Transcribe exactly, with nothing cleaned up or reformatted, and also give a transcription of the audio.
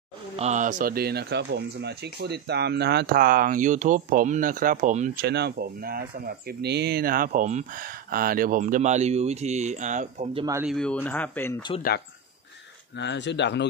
อ่าสวัสดีนะครับผมสมาชิกผู้ติดตามนะฮะทาง YouTube ผมนะครับผม Channel ผมนะฮะสำหรับคลิปนี้นะฮะผมอ่าเดี๋ยวผมจะมารีวิววิธีอ่าผมจะมารีวิวนะฮะเป็นชุดดัก นะชุดดักโน